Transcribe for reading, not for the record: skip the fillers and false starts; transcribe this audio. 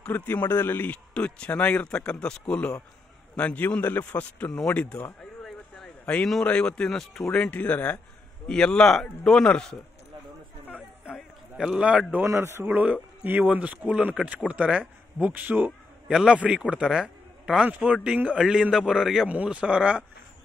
ಪ್ರಕೃತಿ ಮಠದಲ್ಲಿ ಇಷ್ಟು ಚೆನ್ನಾಗಿರ್ತಕ್ಕಂಥ ಸ್ಕೂಲು ನನ್ನ ಜೀವನದಲ್ಲಿ ಫಸ್ಟ್ ನೋಡಿದ್ದು. 550 ಜನ ಸ್ಟೂಡೆಂಟ್ ಇದ್ದಾರೆ. ಈ ಎಲ್ಲ ಡೋನರ್ಸ್ಗಳು ಈ ಒಂದು ಸ್ಕೂಲನ್ನು ಕಟ್ಟಿಸ್ಕೊಡ್ತಾರೆ. ಬುಕ್ಸು ಎಲ್ಲ ಫ್ರೀ ಕೊಡ್ತಾರೆ. ಟ್ರಾನ್ಸ್ಪೋರ್ಟಿಂಗ್ ಹಳ್ಳಿಯಿಂದ ಬರೋರಿಗೆ 3000.